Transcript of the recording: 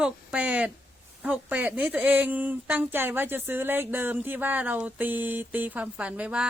68 68นี้ตัวเองตั้งใจว่าจะซื้อเลขเดิมที่ว่าเราตีความฝันไว้ว่า